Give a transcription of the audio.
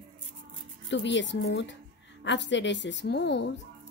To be smooth. After it's smooth,